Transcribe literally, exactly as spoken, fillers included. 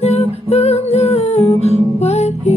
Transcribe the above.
Knew, who knew what you.